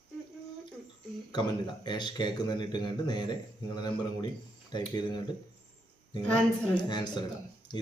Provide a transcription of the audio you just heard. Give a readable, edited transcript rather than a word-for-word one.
Comment ഇടാം. Ash cake തന്നെ ഇട്ടുങ്ങാണ്ട് നേരെ നിങ്ങളുടെ നമ്പറും കൂടി ടൈപ്പ് ചെയ്ത് നിങ്ങൾ ആൻസർ ഇടാം. ആൻസർ ഇടാം.